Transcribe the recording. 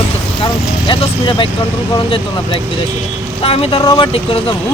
কারণ এত স্পিডে বাইক কন্ট্রোল করান যেত না, ব্রেক দিলে। তা আমি তার ওভারটেক করে।